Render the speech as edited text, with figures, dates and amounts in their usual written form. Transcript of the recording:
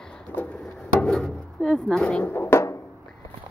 There's nothing.